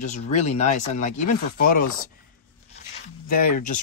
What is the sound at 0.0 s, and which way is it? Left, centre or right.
Speech, centre.